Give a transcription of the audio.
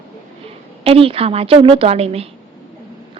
အဲ့ဒီအခါမှာကျုပ်လွတ်သွားလိမ့်မယ်။